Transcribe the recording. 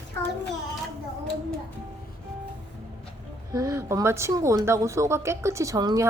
정해 너무. 엄마 친구 온다고 소가 깨끗이 정리.